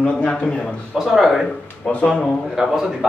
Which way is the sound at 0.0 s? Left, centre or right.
Left.